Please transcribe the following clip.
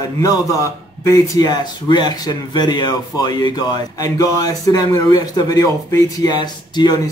Another BTS reaction video for you guys. And guys, today I'm gonna react to the video of BTS.